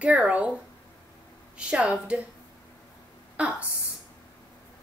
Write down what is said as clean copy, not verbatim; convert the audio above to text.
Girl shoved us.